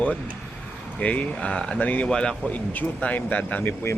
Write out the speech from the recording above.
Okay, naniniwala ko in due time, dadami po yung